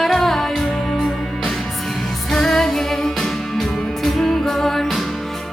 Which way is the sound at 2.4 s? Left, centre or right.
Centre.